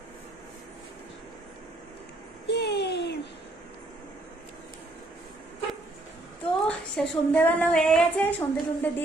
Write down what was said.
তো সে সন্ধ্যেবেলা হয়ে গেছে, সন্ধে সন্ধে।